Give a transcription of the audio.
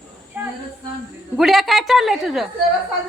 गुड्या, काय चाललंय तुझं?